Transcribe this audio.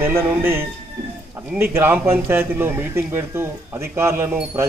నెలల నుండి అన్ని గ్రామ పంచాయతీల్లో మీటింగ్ పెడుతూ అధికారులను,